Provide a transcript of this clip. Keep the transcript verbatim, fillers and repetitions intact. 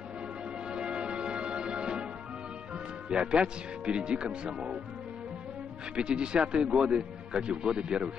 И опять впереди комсомол. В пятидесятые годы, как и в годы первых